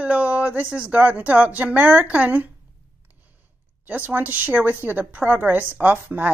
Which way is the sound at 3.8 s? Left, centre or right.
Right.